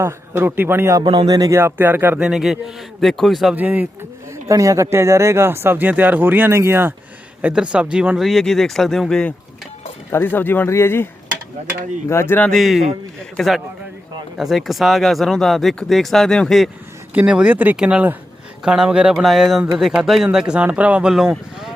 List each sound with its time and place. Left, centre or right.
0.0 s speech: right
0.9 s speech: right
1.5 s speech: right
2.1 s a man's voice: centre
3.5 s speech: right
4.4 s speech: right
7.5 s speech: centre
8.2 s a man's voice: centre
10.1 s speech: left
12.5 s a man's voice: centre
17.2 s speech: centre
17.7 s speech: centre
19.1 s a man's voice: centre
21.1 s speech: centre